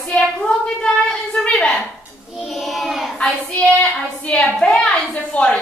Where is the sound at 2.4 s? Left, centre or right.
Centre.